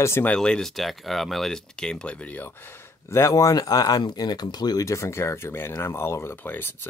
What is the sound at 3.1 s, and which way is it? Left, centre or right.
Speech, left.